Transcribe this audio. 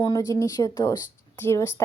কোনো জিনিসও তো চিরস্থায়ী।